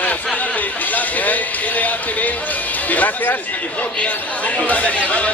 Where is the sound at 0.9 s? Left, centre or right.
Left.